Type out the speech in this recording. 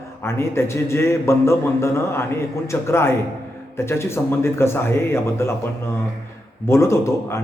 आणि त्याचे जे बंधनं आणि एकूण चक्र आहे त्याच्याशी संबंधित कसं आहे याबद्दल आपण बोलत होतो.